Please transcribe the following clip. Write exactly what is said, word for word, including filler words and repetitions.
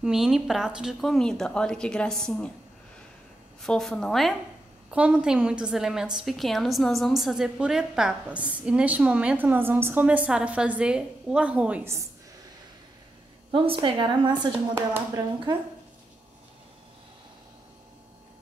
Mini prato de comida, olha que gracinha. Fofo, não é? Como tem muitos elementos pequenos, nós vamos fazer por etapas. E neste momento nós vamos começar a fazer o arroz. Vamos pegar a massa de modelar branca.